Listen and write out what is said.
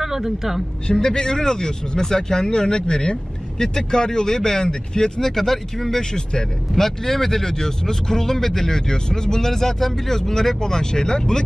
Anlamadım tam. Şimdi bir ürün alıyorsunuz. Mesela kendime örnek vereyim. Gittik karyolayı beğendik. Fiyatı ne kadar? 2500 TL. Nakliye bedeli ödüyorsunuz, kurulum bedeli ödüyorsunuz. Bunları zaten biliyoruz. Bunlar hep olan şeyler. Bunu